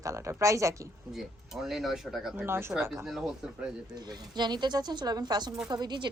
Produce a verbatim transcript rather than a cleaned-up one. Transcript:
কালারটা প্রাইস একই। জি, অনলি নয়শো টাকা থাকবে। ছয় নয়শো টাকা। পিস নিলে হোলসেল প্রাইসে পেয়ে যাবেন। যা নিতে চাচ্ছেন চলে যাবেন ফ্যাশন বোরখা বিডি।